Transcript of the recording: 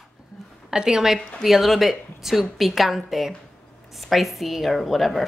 I think it might be a little bit too picante, spicy or whatever.